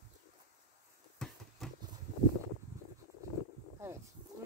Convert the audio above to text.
Evet.